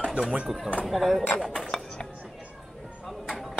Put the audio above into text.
でももう一個来たの。